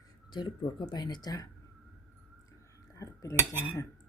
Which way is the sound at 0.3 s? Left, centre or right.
Centre.